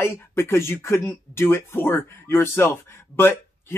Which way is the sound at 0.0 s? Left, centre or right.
Left.